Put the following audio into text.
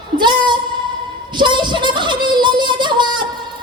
যে সেই সেনাবাহিনী লেলিয়ে দেওয়ার।